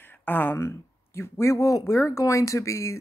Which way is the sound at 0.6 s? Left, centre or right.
Left.